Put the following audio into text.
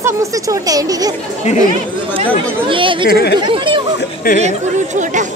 सब मुझसे छोटे हैं, ठीक है। ये भी छोटे, ये पुरु छोटा।